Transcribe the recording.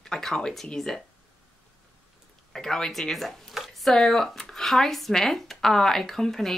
I can't wait to use it. I can't wait to use it. So Hismith are a company